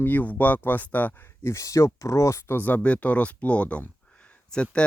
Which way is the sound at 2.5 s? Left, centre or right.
Left.